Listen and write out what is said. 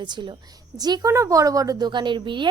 ছিল। যে কোনো বড় বড় দোকানের বিরিয়ানি।